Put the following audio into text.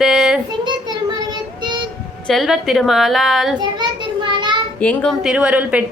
செங்கத் திருமலங்கத்து செல்வத் திருமாலால் செல்வ திருமாலால் எங்கும் திருவருள்.